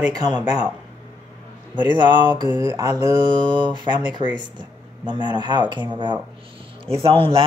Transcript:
It come about. But it's all good. I love Family Crest, no matter how it came about. It's online.